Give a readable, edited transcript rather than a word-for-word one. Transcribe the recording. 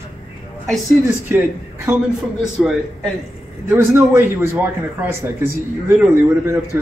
I see this kid coming from this way, and there was no way he was walking across that because he literally would have been up to